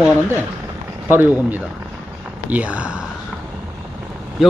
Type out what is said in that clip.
하는데 바로 요겁니다. 이야.